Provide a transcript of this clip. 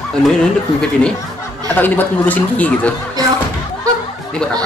Ini untuk ini atau ini buat ngurusin gigi gitu? Ya. Ini buat apa?